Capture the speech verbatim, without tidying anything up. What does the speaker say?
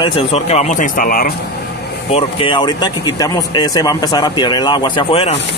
El sensor que vamos a instalar, porque ahorita que quitamos ese va a empezar a tirar el agua hacia afuera.